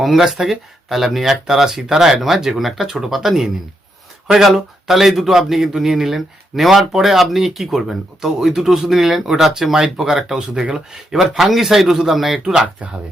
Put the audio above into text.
কম গাছ থাকে তাহলে আপনি একতারা, সীতারা, অ্যাডমায়ার যে কোনো একটা ছোটো পাতা নিয়ে নিন, হয়ে গেল। তাহলে এই দুটো আপনি কিন্তু নিয়ে নিলেন। নেওয়ার পরে আপনি কি করবেন, তো ওই দুটো ওষুধ নিলেন, ওটা হচ্ছে মাইট পোকার একটা ওষুধ হয়ে গেল। এবার ফাঙ্গিসাইড ওষুধ আপনাকে একটু রাখতে হবে।